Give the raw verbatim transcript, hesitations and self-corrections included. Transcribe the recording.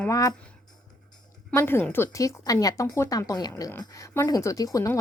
ว่า มันถึงจุดที่อันเนี้ยต้องพูดตามตรงอย่างหนึ่ง มันถึงจุดที่คุณต้อง